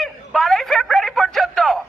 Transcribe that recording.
12ই ফেব্রুয়ারি পর্যন্ত।